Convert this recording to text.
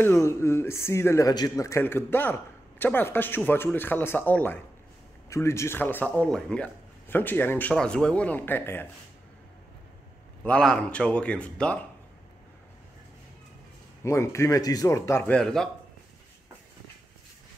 السيدة اللي غتجي تنقي لك الدار انت ما تبقاش تشوفها، تولي تخلصها اونلاين، تولي تجي تخلصها اونلاين كاع، فهمتي؟ يعني مشروع زويون ونقيقي هذا. L'alarme حتى هو كاين في الدار. المهم climatiseur، الدار باردة.